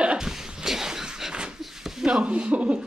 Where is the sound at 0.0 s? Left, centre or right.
Centre.